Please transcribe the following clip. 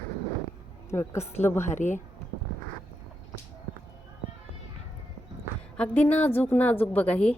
कसलं भारी आहे, अगदी नाजूक नाजूक बघा ही.